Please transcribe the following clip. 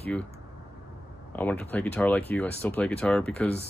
You. I wanted to play guitar like you. I still play guitar because